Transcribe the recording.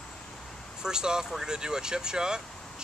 First off, we're going to do a chip shot.